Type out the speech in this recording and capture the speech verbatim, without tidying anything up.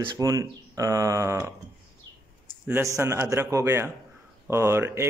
Spoon लहसुन अदरक हो गया और एक।